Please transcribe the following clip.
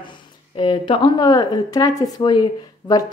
to ono traci swoje wartości.